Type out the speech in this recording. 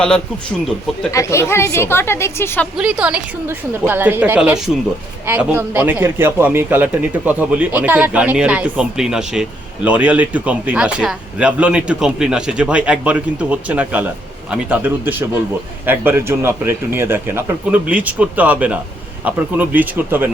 Colour খুব সুন্দর, প্রত্যেকটা কালার আর এখানে যে কটা দেখছি সবগুলি তো অনেক সুন্দর সুন্দর কালার। প্রত্যেকটা কালার সুন্দর। এবং অনেকের কি আপু, আমি এই কালারটা নিয়ে একটু কথা বলি, অনেকের গার্নিয়ার একটু কমপ্লেইন আসে, লরিয়াল একটু কমপ্লেইন আসে, রেভলন একটু কমপ্লেইন আসে যে ভাই একবারও কিন্তু হচ্ছে না কালার। আমি তাদের উদ্দেশ্যে বলবো একবারের জন্য আপনারা একটু নিয়ে দেখেন, আপনার কোনো ব্লিচ করতে হবে না, আপনার কোনো ব্লিচ করতে হবে না।